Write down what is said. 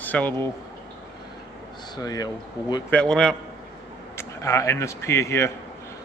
Sellable. So yeah, we'll work that one out. And this pair here.